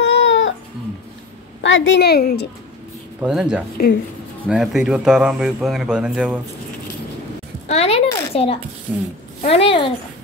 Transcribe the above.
15. 15? നേരത്തെ 26 ഇപ്പൊ എങ്ങനെ 15 ആവുക? ആനേനെ വരച്ചുതരാം. ആനേനെ വരക്കാം.